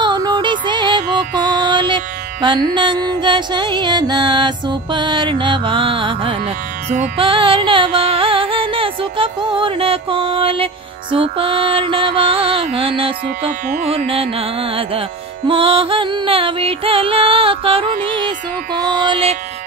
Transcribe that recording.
ನುಡಿಸೇವು ಕೋಲೆ. ಪನ್ನಂಗ ಶಯನ ಸುಪರ್ಣ ವಾಹನ ಸುಪರ್ಣ ವಾಹನ ಸುಖಪೂರ್ಣ ಕೋಲೆ. ಸುಪರ್ಣ ವಾಹನ ಸುಖಪೂರ್ಣನಾದ ಮೋಹನ್ನ ವಿಠಲ ಕರುಣಿಸು ಕೋಲೆ.